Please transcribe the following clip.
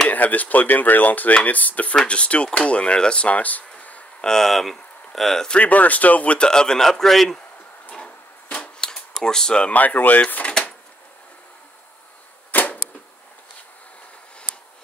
Didn't have this plugged in very long today, and the fridge is still cool in there. That's nice. 3-burner stove with the oven upgrade. Of course, microwave.